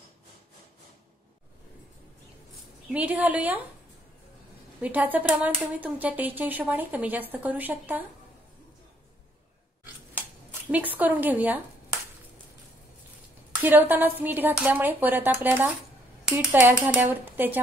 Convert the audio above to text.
मीठ घालूया. मिठाचं प्रमाण तुम्ही तुमच्या टेस्टच्या हिशोबाने कमी जास्त करू शकता. मिक्स करून घेऊया. फिरवतानाच मीठ घातल्यामुळे परत आपल्याला पीठ तयार झाल्यावर त्याच्या